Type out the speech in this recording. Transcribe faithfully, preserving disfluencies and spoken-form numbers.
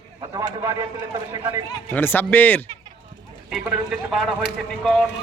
মধ্যমাঠে বাড়িয়েছিলেন, তবে সেখানে এখানে সাব্বির। টিকনের উদ্দেশ্যে বাড়ানো হয়েছে, টিকন।